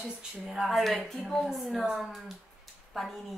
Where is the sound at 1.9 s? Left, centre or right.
Centre.